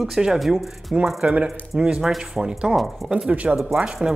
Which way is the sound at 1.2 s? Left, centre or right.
Right.